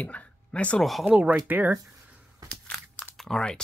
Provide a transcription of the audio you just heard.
Nice little holo right there. All right.